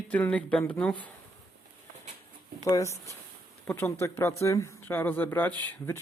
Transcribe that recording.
Tylnych bębnów. To jest początek pracy. Trzeba rozebrać,